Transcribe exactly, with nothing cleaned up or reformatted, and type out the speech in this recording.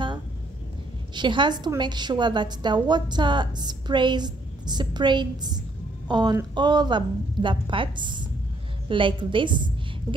She has to make sure that the water sprays spreads on all the, the parts like this.